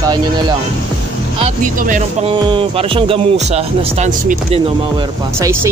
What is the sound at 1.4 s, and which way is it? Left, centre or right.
Speech, right.